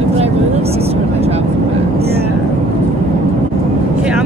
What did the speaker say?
But I really love Sisterhood of the Traveling Pants. Yeah. Okay, I'm